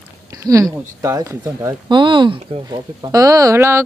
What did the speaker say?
Ừ. Los.